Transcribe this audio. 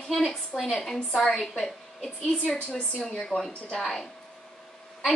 Can't explain it, I'm sorry, but it's easier to assume you're going to die. I